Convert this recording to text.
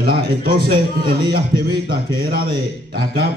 Entonces Elías Tibita, que era de acá.